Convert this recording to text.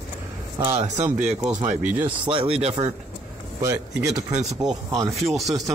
Some vehicles might be just slightly different, but you get the principle on a fuel system.